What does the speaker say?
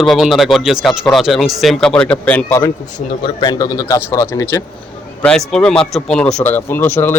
ওনারা গর্জিয়াস কাজ করা আছে এবং সেম কাপড় একটা প্যান্ট পাবেন, খুব সুন্দর করে প্যান্টও কিন্তু কাজ করা আছে নিচে। প্রাইস পড়বে মাত্র 1500 টাকা। 1500 টাকা।